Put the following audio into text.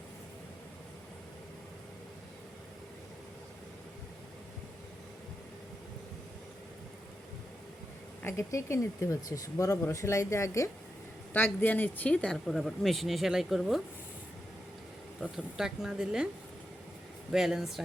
আগে টেকে নিতে হচ্ছে, বড় বড় সেলাই দিয়ে আগে টাক দিয়ে নিচ্ছি, তারপর আবার মেশিনে সেলাই করব। প্রথম টাক না দিলে ব্যালেন্স।